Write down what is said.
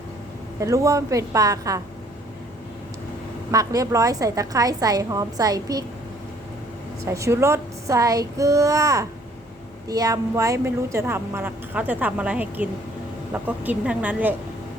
แต่รู้ว่ามันเป็นปลาค่ะ หมักเรียบร้อยใส่ตะไคร้ใส่หอมใส่พริก ใส่ชูรสใส่เกลือ เตรียมไว้ไม่รู้จะทำอะไรเขาจะทำอะไรให้กิน แล้วก็กินทั้งนั้นแหละ